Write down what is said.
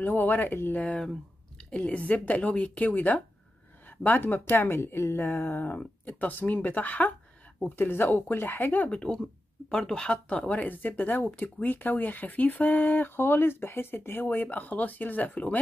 اللي هو ورق الزبدة اللي هو بيتكوي ده. بعد ما بتعمل التصميم بتاعها وبتلزقه كل حاجة، بتقوم برضو حاطه ورق الزبدة ده وبتكويه كوية خفيفة خالص، بحيث ان هو يبقى خلاص يلزق في القماش.